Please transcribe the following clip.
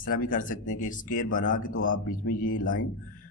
तरह भी कर सकते हैं कि स्क्वायर बना के तो आप बीच में ये लाइन।